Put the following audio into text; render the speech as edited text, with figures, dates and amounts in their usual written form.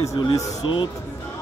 Ulisses Souto.